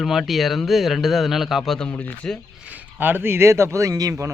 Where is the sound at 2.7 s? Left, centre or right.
Right.